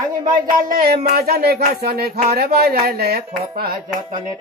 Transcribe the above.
Ang bai jale majane khasone khore bai jale khopa jotone.